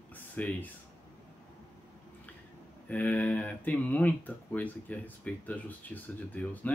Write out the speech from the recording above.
6. Tem muita coisa aqui a respeito da justiça de Deus, né?